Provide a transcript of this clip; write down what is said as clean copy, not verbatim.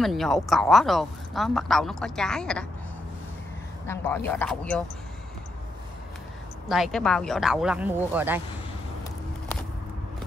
Mình nhổ cỏ rồi, nó bắt đầu nó có trái rồi đó. Đang bỏ vỏ đậu vô. Đây cái bao vỏ đậu Lăng mua rồi đây.